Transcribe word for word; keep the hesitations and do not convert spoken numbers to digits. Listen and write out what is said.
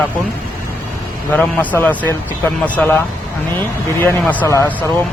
टाकून गरम मसाला असेल, चिकन मसाला आणि बिर्याणी मसाला सर्व.